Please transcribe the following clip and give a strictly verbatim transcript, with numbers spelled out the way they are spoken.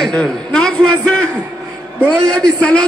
Na voisin boyebisa.